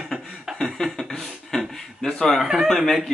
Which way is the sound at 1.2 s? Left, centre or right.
Centre.